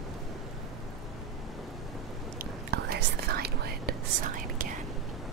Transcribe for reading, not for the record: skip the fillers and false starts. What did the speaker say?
Oh, there's the Vinewood sign again.